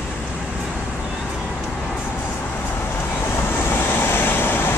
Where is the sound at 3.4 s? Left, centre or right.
Left.